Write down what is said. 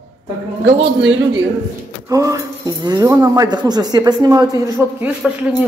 Голодные люди. Зелена мать, да слушай, все поснимают эти решетки, видишь, пошли.